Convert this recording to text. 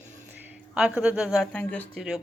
Arkada da zaten gösteriyor.